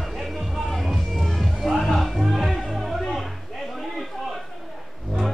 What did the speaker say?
Lève le bras. Voilà. Lève le contrôle. Lève le contrôle.